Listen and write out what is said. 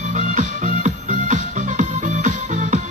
(no speech)